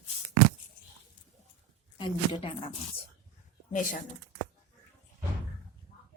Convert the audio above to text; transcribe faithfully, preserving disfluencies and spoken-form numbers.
এক দুটো ট্যাংরা মাছ মেশানো।